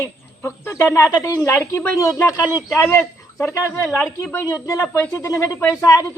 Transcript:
फक्त त्यांना आता त्यांनी लाडकी बहीण योजना काढली, त्यावेळेस सरकारकडे लाडकी बहीण योजनेला पैसे देण्यासाठी पैसा आहे आणि.